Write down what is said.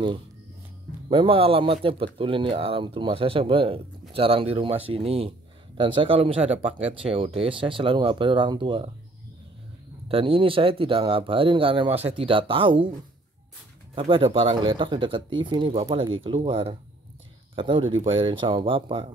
Nih, memang alamatnya betul, ini alamat rumah saya. Saya jarang di rumah sini. Dan saya kalau misalnya ada paket COD, saya selalu ngabarin orang tua. Dan ini saya tidak ngabarin karena memang saya tidak tahu. Tapi ada barang geletak di dekat TV ini, bapak lagi keluar. Katanya udah dibayarin sama bapak.